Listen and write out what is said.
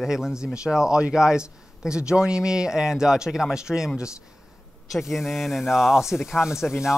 Hey, Lindsay, Michelle, all you guys, thanks for joining me and checking out my stream. I'm just checking in, and I'll see the comments every now